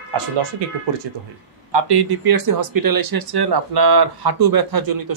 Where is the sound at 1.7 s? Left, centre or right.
Right.